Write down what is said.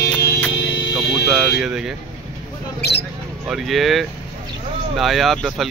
कबूतर ये देखें, और ये नायाब नस्ल।